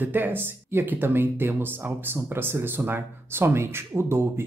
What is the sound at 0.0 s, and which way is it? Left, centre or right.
Speech, right.